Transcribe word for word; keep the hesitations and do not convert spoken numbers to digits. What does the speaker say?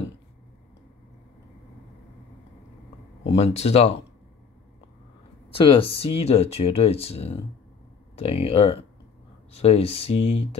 我们知道这个 c 的绝对值等于二，所以 c。